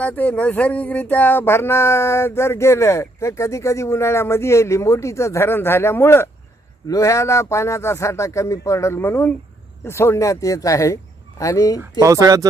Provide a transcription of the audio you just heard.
ते नैसर्गिकरित्या भरणा जर गेलं तर कधी कधी उन्हाळ्यामध्ये हे लिंबोटीचं धरण झाल्यामुळं लोह्याला पाण्याचा साठा कमी पडेल म्हणून सोडण्यात येत आहे. आणि पावसाळ्यात.